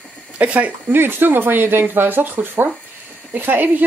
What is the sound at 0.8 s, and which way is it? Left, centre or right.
Speech, right.